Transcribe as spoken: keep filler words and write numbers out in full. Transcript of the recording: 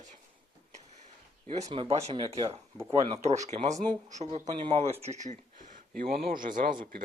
І ось ми бачимо, як я буквально трошки мазнув, щоб ви понімали, чуть-чуть, і воно вже зразу під.